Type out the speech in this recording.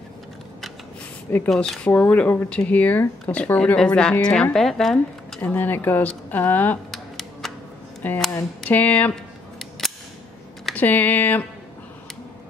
It goes forward over to here, goes forward over to here. Does that tamp it then? And then it goes up and tamp, tamp.